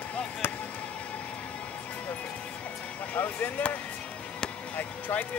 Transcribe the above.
Oh, good. Perfect. I was in there. I tried to.